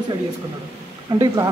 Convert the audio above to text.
Set చేసుకున్నాడు. అంటే ఇప్పుడు.